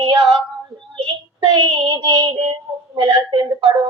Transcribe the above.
ஆதாயம் செய்திடுவோம். எல்லாரும் சேர்ந்து பாடுவோம்.